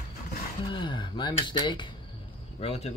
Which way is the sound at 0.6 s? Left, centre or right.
Left.